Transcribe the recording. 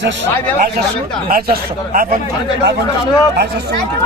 700, 700, 750, 50, 50, 750।